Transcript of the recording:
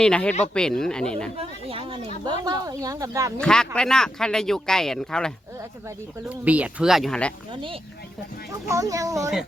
นี่นะเฮ็ดบ่เป็นอันนี้นะ เบิ่งอีหยังอันนี้เบิ่งเบิ่งอีหยังดำๆนี่ คักแล้วนะคันได้อยู่ใกล้อันเขาเลย เออสบายดีปะลุง เบียดเพื่ออยู่หั่นแหละ เดี๋ยวนี้ ผมยังนอน